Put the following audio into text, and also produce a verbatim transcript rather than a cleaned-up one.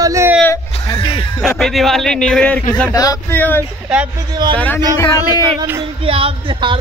Happy Diwali, new year की सबको। Happy happy Diwali. Diwali. की आप।